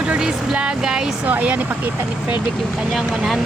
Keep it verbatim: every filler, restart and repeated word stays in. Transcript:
For this vlog, guys. So ayan, ipakita ni Frederick yung kanyang one hundred.